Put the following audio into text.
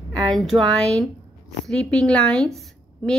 And join sleeping lines.